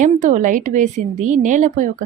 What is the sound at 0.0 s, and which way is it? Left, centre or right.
Speech, right.